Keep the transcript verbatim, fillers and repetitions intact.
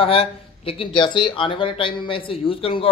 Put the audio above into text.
है, लेकिन जैसे ही आने वाले टाइम में मैं इसे यूज़ करूँगा।